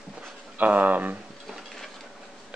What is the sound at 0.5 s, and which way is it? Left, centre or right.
Speech, right.